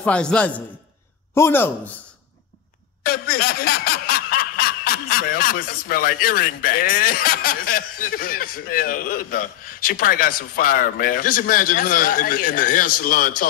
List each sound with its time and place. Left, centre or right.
0.0 s a man's voice: centre
3.1 s snicker: left